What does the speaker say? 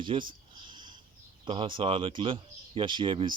Daha sağlıklı yaşayabilsin.